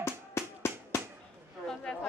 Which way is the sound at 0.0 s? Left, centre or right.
Left.